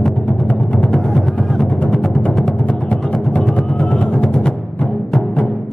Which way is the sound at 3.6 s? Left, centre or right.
Centre.